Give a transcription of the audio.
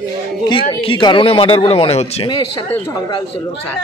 কি কি কারণে মার্ডার বলে মনে হচ্ছে? মেয়ের সাথে ঝগড়া হয়েছিল স্যার।